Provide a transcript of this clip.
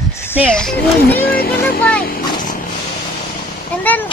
There. We were gonna bike. And then.